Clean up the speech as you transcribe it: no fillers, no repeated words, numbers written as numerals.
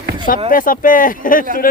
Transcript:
ಸಪ್ಪೆ ಸಪ್ಪೆ.